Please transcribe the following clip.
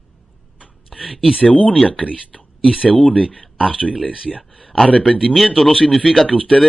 Y se une a Cristo y se une a su iglesia. Arrepentimiento no significa que usted